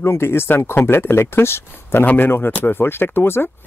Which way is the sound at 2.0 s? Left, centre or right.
Left.